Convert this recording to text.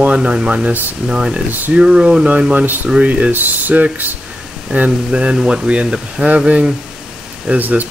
1, 9 minus 9 is 0, 9 minus 3 is 6, and then what we end up having is this.